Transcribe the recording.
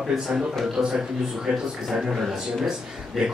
Pensando para todos aquellos sujetos que están en relaciones de